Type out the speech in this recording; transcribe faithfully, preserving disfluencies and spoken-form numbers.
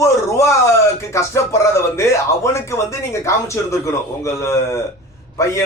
ரூபாய்க்கு கஷ்டப்படுறத வந்து அவனுக்கு வந்து நீங்க காமிச்சிருந்திருக்கணும். உங்க பையன்.